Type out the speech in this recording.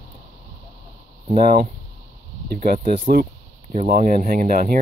Now you've got this loop, your long end hanging down here.